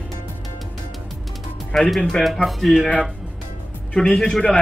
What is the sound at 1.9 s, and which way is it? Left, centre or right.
Speech, centre.